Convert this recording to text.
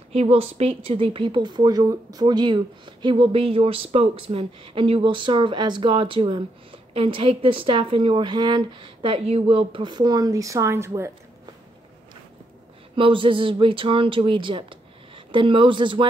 He will speak to the people for you. He will be your spokesman, and you will serve as God to him. And take this staff in your hand that you will perform the signs with." Moses' return to Egypt. Then Moses went